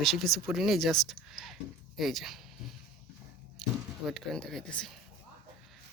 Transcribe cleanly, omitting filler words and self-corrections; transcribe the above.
বেশি কিছু পরি নেই, জাস্ট এই যে ওয়েট করেন দেখাইতেছি।